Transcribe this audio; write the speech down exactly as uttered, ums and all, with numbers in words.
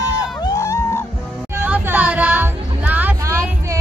Of Tara, last day.